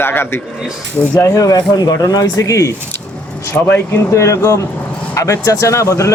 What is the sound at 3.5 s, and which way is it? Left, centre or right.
Speech, left.